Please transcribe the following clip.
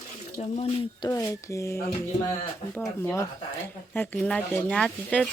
Cho món tôi chị bỏ mỏ. Hay cứ nói chị nhá chị.